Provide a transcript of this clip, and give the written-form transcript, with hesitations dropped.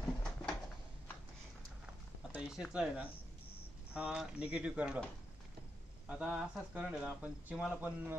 आता इशेचा आहे ना हा निगेटिव्ह करंट होता. आता असाच करंट आहे ना आपण चिमाला पण.